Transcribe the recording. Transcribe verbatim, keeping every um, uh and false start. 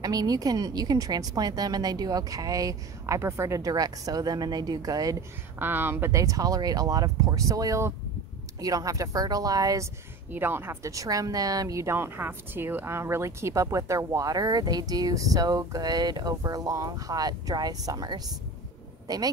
I mean, you can you can transplant them and they do okay. I prefer to direct sow them and they do good, um, but they tolerate a lot of poor soil. You don't have to fertilize. You don't have to trim them. You don't have to um, really keep up with their water. They do so good over long, hot, dry summers. They make